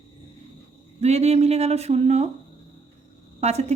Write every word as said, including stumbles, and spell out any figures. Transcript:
দুয়ে দুয়ে মিলে গেল শূন্য, পাঁচের থেকে।